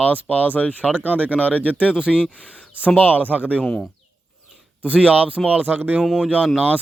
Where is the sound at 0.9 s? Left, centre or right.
Right.